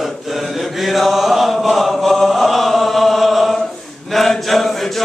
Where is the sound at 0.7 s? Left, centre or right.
Centre.